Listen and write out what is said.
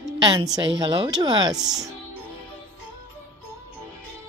And say hello to us.